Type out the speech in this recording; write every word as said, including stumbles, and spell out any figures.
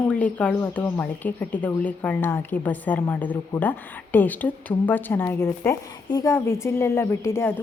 ಹುಳ್ಳಿಕಾಳು ಅಥವಾ ಮೊಳಕೆ ಕಟ್ಟಿದ ಹುಳ್ಳಿಕಾಳನ್ನ ಹಾಕಿ ಬಸ್ಸಾರು ಮಾಡಿದ್ರು ಕೂಡ ಟೇಸ್ಟು ತುಂಬ ಚೆನ್ನಾಗಿರುತ್ತೆ. ಈಗ ವಿಜಿಲೆಲ್ಲ ಬಿಟ್ಟಿದೆ ಅದು.